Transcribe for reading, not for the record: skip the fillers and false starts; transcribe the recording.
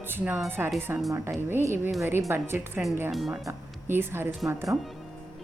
వచ్చిన శారీస్ అనమాట ఇవి. ఇవి very budget friendly అనమాట ఈ శారీస్ మాత్రం.